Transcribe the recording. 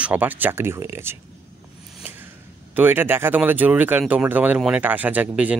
সবার চাকরি হয়ে গেছে। তো এটা দেখা তোমাদের জরুরি, কারণ তোমরা তোমাদের মনে একটা আশা জাগবে যে।